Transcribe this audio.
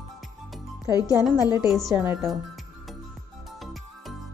കഴിക്കാനും നല്ല ടേസ്റ്റാണ് കേട്ടോ.